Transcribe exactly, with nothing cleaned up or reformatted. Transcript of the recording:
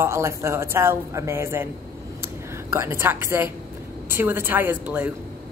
I left the hotel, amazing. Got in a taxi, two of the tyres blew.